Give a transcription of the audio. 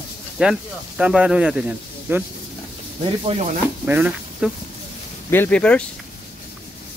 Yan. Saan ba ano natin yan? Yun. May repolyo ka na? Meron na. Ito. Bell peppers.